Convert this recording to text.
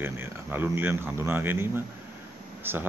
කියන්නේ නළු නිළියන් හඳුනා ගැනීම සහ.